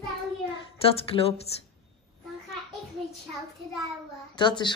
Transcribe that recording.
Dat klopt. Dan ga ik met jou trouwen. Dat is